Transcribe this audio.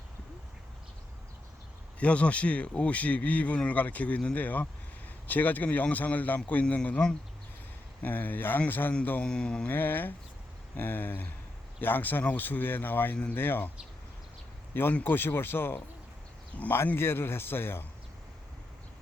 6시 52분을 가리키고 있는데요. 제가 지금 영상을 담고 있는 거는 양산동의 양산호수에 나와 있는데요. 연꽃이 벌써 만개를 했어요.